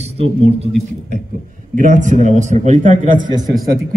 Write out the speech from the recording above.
Molto di più. Ecco, grazie della vostra qualità, grazie di essere stati qui.